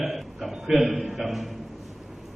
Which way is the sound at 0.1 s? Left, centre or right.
Centre.